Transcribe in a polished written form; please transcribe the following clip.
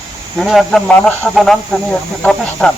তিনি একজন মানুষ শুধু নন, তিনি একটি প্রতিষ্ঠান।